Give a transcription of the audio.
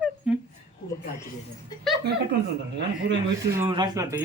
ಕಟ್ಟುಂಟು ಪೂರ ರಾಶಿ.